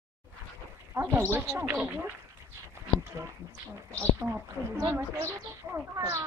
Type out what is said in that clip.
Ah bah ouais, tiens, encore. Attends, après.